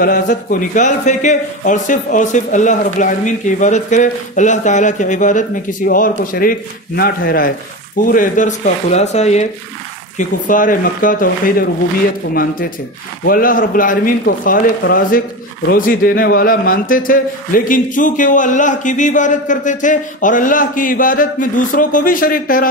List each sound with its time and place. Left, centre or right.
0.0 s speech: left